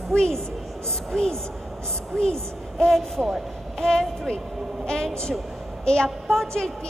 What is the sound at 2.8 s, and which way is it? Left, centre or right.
A woman's voice, centre.